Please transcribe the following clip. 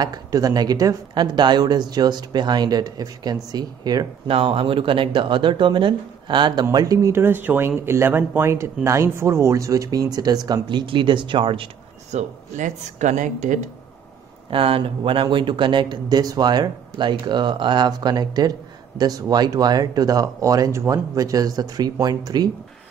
To the negative, and the diode is just behind it, if you can see here. Now I'm going to connect the other terminal, and the multimeter is showing 11.94 volts, which means it is completely discharged. So let's connect it, and when I'm going to connect this wire, like I have connected this white wire to the orange one, which is the 3.3.